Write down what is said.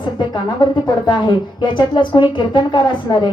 सध्या कानावरती पडत आहे. याच्यातलाच कोणी कीर्तनकार असणार आहे.